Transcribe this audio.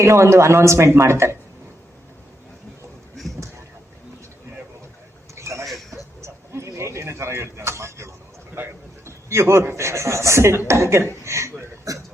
ಏನೋ ಒಂದು ಅನೌನ್ಸ್ಮೆಂಟ್ ಮಾಡ್ತಾರೆ. ಸೆಟ್ ಆಗುತ್ತೆ.